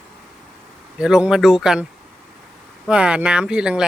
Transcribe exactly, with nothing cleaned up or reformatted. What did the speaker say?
เดี๋ยวลงมาดูกัน ว่าน้ำที่แรงๆ